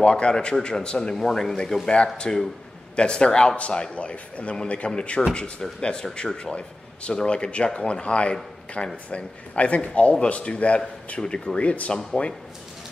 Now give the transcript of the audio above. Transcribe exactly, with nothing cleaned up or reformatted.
Walk out of church on Sunday morning, they go back to, that's their outside life. And then when they come to church, it's their, that's their church life. So they're like a Jekyll and Hyde kind of thing. I think all of us do that to a degree at some point.